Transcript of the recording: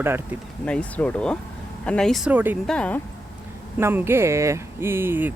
ಓಡಾಡ್ತಿದ್ದೆ nice road. ಆ nice ರೋಡಿಂದ ನಮಗೆ ಈ.